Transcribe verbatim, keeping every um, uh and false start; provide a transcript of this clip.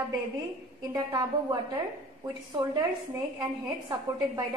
Baby in the tub of water with shoulders, neck and head supported by the